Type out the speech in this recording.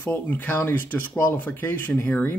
Fulton County's disqualification hearing.